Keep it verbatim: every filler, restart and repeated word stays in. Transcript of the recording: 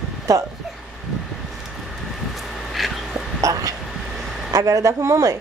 Tá. Ah. Agora dá pra mamãe.